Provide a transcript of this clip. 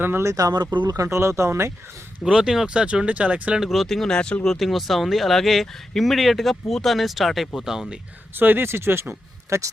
ఎర్రనల్లి, తామర పురుగులు కంట్రోల్ అవుతూ ఉన్నాయి. గ్రోతింగ్ ఒకసారి చూడండి, చాలా ఎక్సలెంట్ గ్రోతింగ్, న్యాచురల్ గ్రోతింగ్ వస్తూ ఉంది. అలాగే ఇమ్మీడియట్గా పూత అనేది స్టార్ట్ అయిపోతూ ఉంది. సో ఇది సిచ్యువేషను. ఖచ్చితంగా.